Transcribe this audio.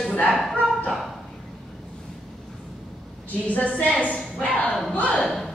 Would have propped up. Jesus says, well, good.